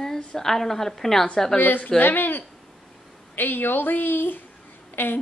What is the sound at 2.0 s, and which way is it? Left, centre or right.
Speech, left.